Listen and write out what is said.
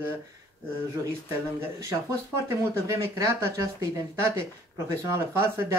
jurist, pe lângă... Și a fost foarte multă vreme creată această identitate profesională falsă de